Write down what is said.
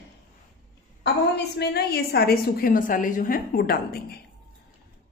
अब हम इसमें ना ये सारे सूखे मसाले जो हैं वो डाल देंगे।